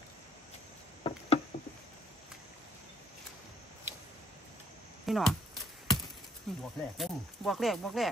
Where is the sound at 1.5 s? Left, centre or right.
Left.